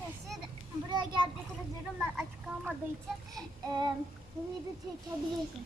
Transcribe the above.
Siz buraya geldiyseniz yorumlar açık olmadığı için video çekebilirsiniz.